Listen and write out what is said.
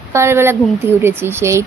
সকালবেলা ঘুম থেকে উঠেছি, সেই।